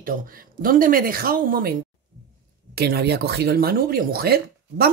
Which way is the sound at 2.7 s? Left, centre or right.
Right.